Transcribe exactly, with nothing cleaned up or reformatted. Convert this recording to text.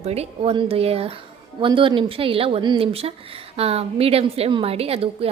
ಬಿಡಿ. ಒಂದು ಒಂದೂವರೆ ನಿಮಿಷ ಇಲ್ಲ ಒಂದು ನಿಮಿಷ ಮೀಡಿಯಮ್ ಫ್ಲೇಮ್ ಮಾಡಿ ಅದು.